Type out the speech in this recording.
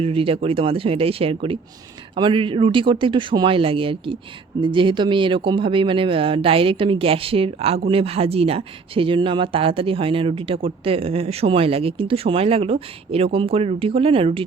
রুটিটা করি, তোমাদের সঙ্গে এটাই শেয়ার করি। আমার রুটি করতে একটু সময় লাগে আর কি, যেহেতু আমি এরকমভাবেই মানে ডাইরেক্ট আমি গ্যাসের আগুনে ভাজি না, সেই জন্য আমার তাড়াতাড়ি হয় না রুটিটা করতে, সময় লাগে। কিন্তু সময় লাগলেও এরকম করে রুটি করলে না রুটি।